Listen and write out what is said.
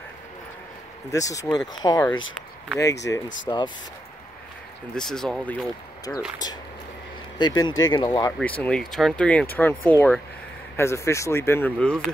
And this is where the cars exit and stuff. And this is all the old dirt. They've been digging a lot recently. Turn 3 and turn 4 has officially been removed.